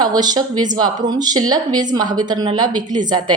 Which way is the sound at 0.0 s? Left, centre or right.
Centre.